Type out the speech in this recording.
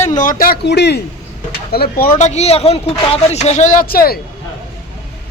9:20। তাহলে পরোটা কি এখন খুব তাড়াতাড়ি শেষ হয়ে যাচ্ছে?